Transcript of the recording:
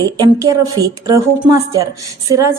MK Rafeeq, Rahoof master, Siraj.